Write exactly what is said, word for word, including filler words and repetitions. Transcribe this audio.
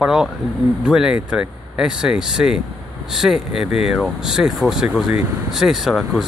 Parola, due lettere, S, se, se è vero, se fosse così, se sarà così.